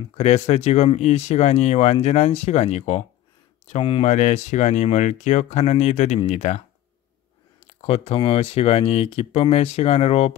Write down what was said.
그래서 지금 이 시간이 완전한 시간이고 종말의 시간임을 기억하는 이들입니다. 고통의 시간이 기쁨의 시간으로.